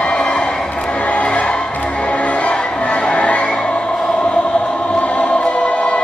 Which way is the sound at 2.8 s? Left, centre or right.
Left.